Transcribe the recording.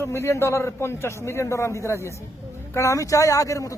Million ডলারের 50 million dollar আমি দিতে রাজি আছি, কারণ আমি চাই আগের মতো।